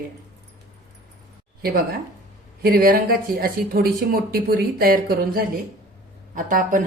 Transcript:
हे बघा, हिरव्या रंगाची अशी थोडीशी मोठी पुरी तयार करून झाली. आता आपण